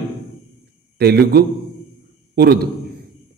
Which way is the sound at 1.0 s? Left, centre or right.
Right.